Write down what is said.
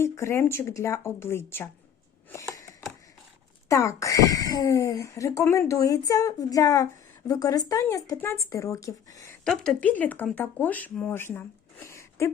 Кремчик для обличчя. Так, рекомендується для використання з 15 років. Тобто підліткам також можна.